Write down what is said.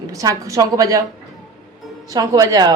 শঙ্খ বাজাও, শঙ্খ বাজাও।